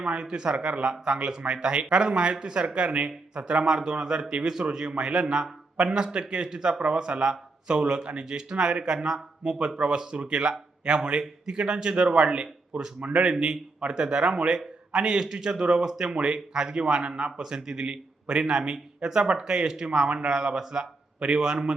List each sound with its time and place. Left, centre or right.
0.0 s a man's voice: right
13.3 s a man's voice: right